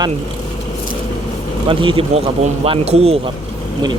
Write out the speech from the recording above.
วันที่ 16 ครับผมวันครูครับมื้อนี้